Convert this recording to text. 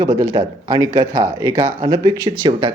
बदलतात आणि कथा एका अनपेक्षित शेवटाकडे.